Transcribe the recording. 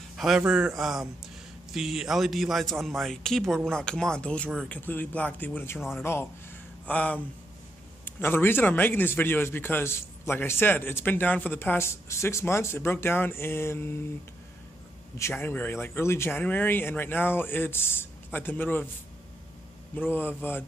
However, the LED lights on my keyboard will not come on. Those were completely black. They wouldn't turn on at all. Now, the reason I'm making this video is because, like I said, it's been down for the past 6 months. It broke down in January, like early January, and right now it's like the middle of